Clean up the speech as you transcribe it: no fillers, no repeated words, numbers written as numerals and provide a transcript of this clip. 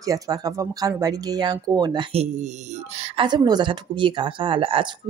Twakava mu kano baligeya nkoona. Ate mulowooza tatukubyeko akaala.